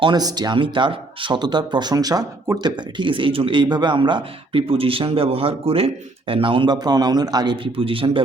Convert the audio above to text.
Honesty, আমি তার সততার প্রশংসা করতে পারি, ঠিক আছে? এই জন্য এইভাবে আমরা প্রিপোজিশন ব্যবহার করে নাউন বা প্রনাউনের আগে প্রিপোজিশন।